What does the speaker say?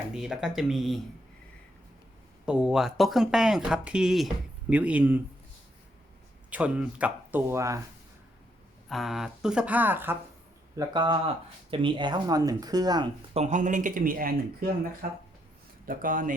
อย่างดีแล้วก็จะมี ตัวโต๊ะเครื่องแป้งครับที่ built-in ชนกับตัว ตู้เสื้อผ้าครับ แล้วก็จะมีแอร์ห้องนอนหนึ่งเครื่อง ตรงห้องนั่งเล่นก็จะมีแอร์หนึ่งเครื่องนะครับ แล้วก็ใน